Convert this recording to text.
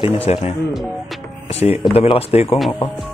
Niya, sir, niya. Kasi adda met la kastoy ko, ako.